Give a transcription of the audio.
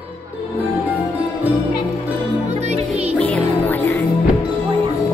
Блин, Оля.